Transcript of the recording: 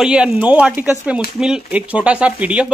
और ये 9 आर्टिकल्स पे मुश्तमिल एक छोटा सा पीडीएफ।